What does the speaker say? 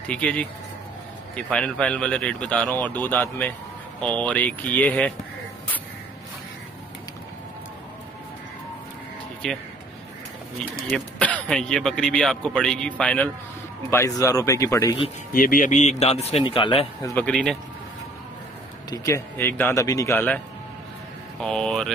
ठीक है जी, ये फाइनल फाइनल वाले रेट बता रहा हूँ। और दो दांत में, और एक ये है, ठीक है, ये बकरी भी आपको पड़ेगी फाइनल 22,000 रुपये की पड़ेगी। ये भी अभी एक दांत इसने निकाला है इस बकरी ने, ठीक है, एक दांत अभी निकाला है। और।